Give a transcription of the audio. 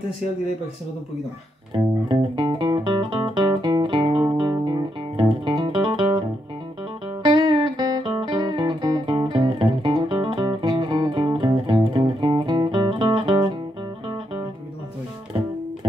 Intensidad del delay para que se note un poquito más. Un poquito más todavía.